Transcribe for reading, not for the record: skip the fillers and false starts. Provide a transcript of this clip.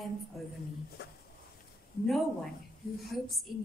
Over me. No one who hopes in